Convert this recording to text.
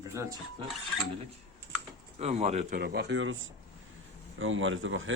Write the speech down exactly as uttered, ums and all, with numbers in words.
Güzel çıktı şimdilik. Ön varyatöre bakıyoruz. Ön varyatöre bak.